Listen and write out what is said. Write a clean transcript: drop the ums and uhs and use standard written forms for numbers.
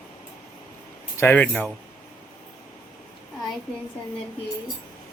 చాయ్ పెట్టినావు. Hi friends అందరికీ.